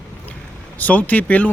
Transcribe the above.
સૌથી પહેલું.